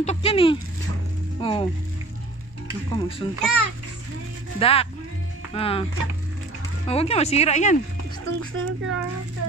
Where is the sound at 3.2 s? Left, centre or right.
Centre.